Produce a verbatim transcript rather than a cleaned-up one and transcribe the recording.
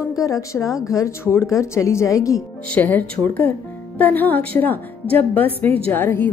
सुनकर अक्षरा घर छोड़कर चली जाएगी। शहर छोड़कर तन्हा अक्षरा जब बस में जा रही।